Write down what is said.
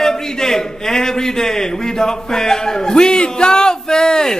Every day, every day, without fail. Without fail.